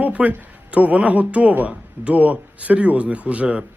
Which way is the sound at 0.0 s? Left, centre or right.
Right.